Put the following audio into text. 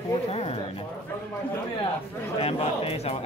For turn. Standby phase, I will